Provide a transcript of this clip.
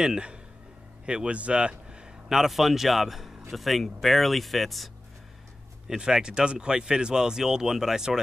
It was not a fun job. The thing barely fits. In fact, it doesn't quite fit as well as the old one, but I sort of